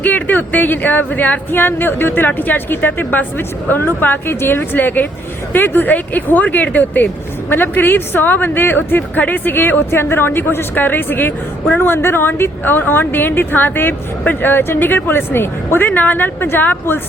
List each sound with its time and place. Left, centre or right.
0.0 s a woman's voice: left